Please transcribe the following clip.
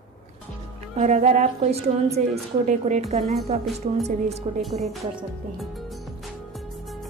और अगर आपको स्टोन से इसको डेकोरेट करना है तो आप स्टोन से भी इसको डेकोरेट कर सकते हैं।